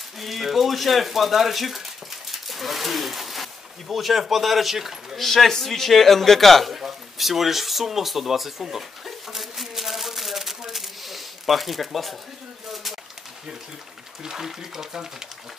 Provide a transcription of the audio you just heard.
И получаем в подарочек 6 свечей НГК. Всего лишь в сумму 120 фунтов. Пахнет как масло. 3%.